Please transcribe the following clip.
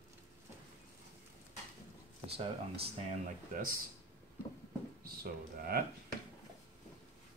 Just have it on the stand like this, so that.